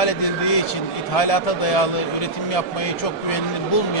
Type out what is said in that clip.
Edildiği için ithalata dayalı üretim yapmayı çok güvenilir bulmayan.